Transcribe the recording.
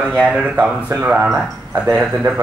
ഞാനൊരു കൗൺസിലറാണ്, അദ്ദേഹത്തിന്റെ.